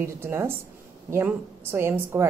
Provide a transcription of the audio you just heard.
Written as m, so m square.